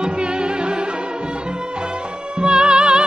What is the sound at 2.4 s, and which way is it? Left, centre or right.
Music, right.